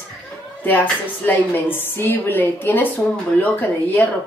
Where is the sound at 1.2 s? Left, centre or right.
Left.